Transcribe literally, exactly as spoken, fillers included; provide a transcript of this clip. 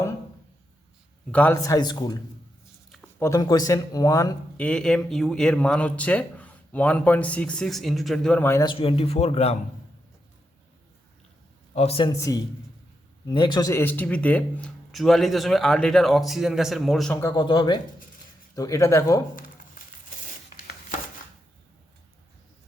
Girls High School. প্রথম question, one A M U এর মান হচ্ছে one point six six into ten power minus twenty four gram, option C. Next হচ্ছে এসটিপিতে চুয়াল্লিশ দশমিক আট লিটার অক্সিজেন গ্যাসের মোল সংখ্যা কত হবে? তো এটা দেখো।